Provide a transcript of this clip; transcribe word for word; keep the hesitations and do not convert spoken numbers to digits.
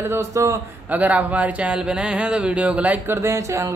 दोस्तों, अगर आप हमारे चैनल पे नए हैं तो वीडियो को लाइक कर दें, चैनल।